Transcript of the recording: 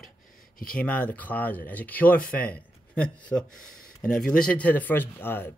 He came out of the closet as a Cure fan. So, and if you listen to the first